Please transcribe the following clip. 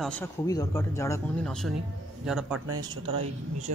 আসা খুবই দরকার, যারা কোনোদিন আসোনি, যারা পাটনায় এসছো তারা এই মিউজিয়াম।